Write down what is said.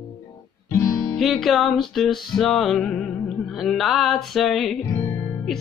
Here comes the sun, and I'd say.